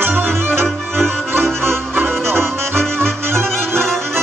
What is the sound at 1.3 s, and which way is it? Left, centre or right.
Music, right.